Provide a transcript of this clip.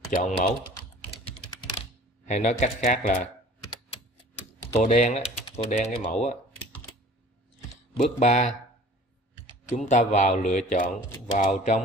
Chọn mẫu, hay nói cách khác là tô đen á, tô đen cái mẫu á. Bước 3, chúng ta vào lựa chọn vào trong.